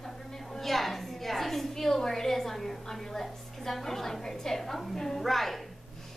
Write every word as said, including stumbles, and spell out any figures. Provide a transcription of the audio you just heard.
Peppermint oil. Yes, yes. So you can feel where it is on your on your lips, because I'm visually impaired too. Okay. Right.